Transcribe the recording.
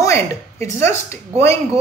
end. It's just going,